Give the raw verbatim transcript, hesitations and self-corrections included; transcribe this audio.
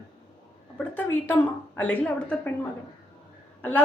അവിടുത്തെ വീട്ടമ്മ അല്ലെങ്കിൽ അവിടുത്തെ പെൺമകൾ. അല്ലാതെ.